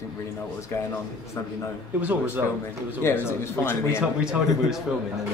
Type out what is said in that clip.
Didn't really know what was going on. Because nobody knew. It was all resolved. Filming. It was all resolved. It was fine. We told him we was filming, and